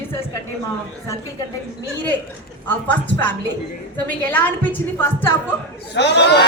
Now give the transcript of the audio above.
Producers కంటే, మా circle కంటే మీరే first family. So మీకు ఎలా అనిపించింది ఫస్ట్ హాఫ్?